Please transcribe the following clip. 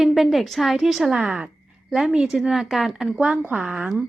เป็นเด็กชายที่ฉลาด และมีจินตนาการอันกว้างขวาง